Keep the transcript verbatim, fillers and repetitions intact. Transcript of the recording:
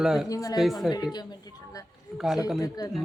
കുഞ്ഞുങ്ങളെ സ്പേസ് ആയിട്ട് കൊണ്ടിരിക്കാൻ വേണ്ടിയിട്ടുള്ള കാലൊക്കെ.